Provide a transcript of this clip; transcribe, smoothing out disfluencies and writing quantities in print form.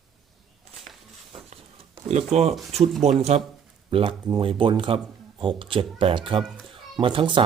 แล้วก็ชุดบนครับ หลักหน่วยบนครับ 6 7 8 ครับ มาทั้ง